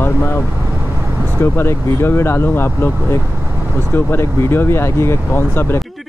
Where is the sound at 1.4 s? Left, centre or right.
Left.